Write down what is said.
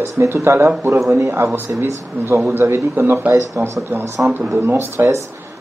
Mais tout à l'heure, pour revenir à vos services, vous nous avez dit que Noflaye, c'est un centre de non-stress.